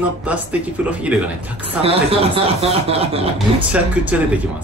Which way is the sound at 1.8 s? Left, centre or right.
Centre.